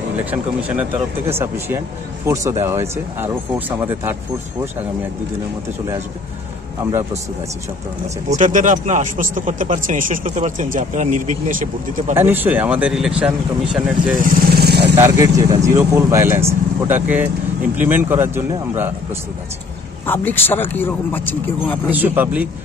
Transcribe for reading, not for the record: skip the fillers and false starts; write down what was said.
Election কমিশনের তরফ থেকে সাফিসিয়েন্ট ফোর্সও দেওয়া হয়েছে। আরও ফোর্স, আমাদের থার্ড ফোর্স আগামী 1-2 দিনের মধ্যে চলে আসবে। আমরা প্রস্তুত আছি সব ধরনের। ভোটারদের আপনারা আশ্বস্ত করতে পারছেন, বিশ্বাস করতে পারছেন যে আপনারা নির্বিঘ্নে এসে ভোট দিতে পারবেন? হ্যাঁ, নিশ্চয়ই। আমাদের ইলেকশন কমিশনের যে টার্গেট, যেটা zero pole violence, ওটাকে ইমপ্লিমেন্ট করার জন্য আমরা প্রস্তুত আছি। পাবলিক সাড়া কিরকম পাচ্ছেন, কিরকম আপনার? নিশ্চয়ই পাবলিক।